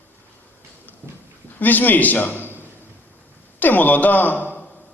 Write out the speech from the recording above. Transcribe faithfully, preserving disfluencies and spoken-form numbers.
Візьмися. Ти молода.